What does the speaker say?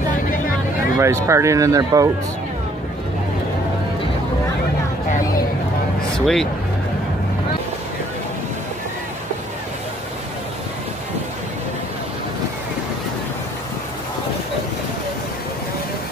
Everybody's partying in their boats. Sweet.